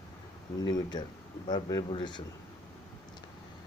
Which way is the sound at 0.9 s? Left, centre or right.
Centre.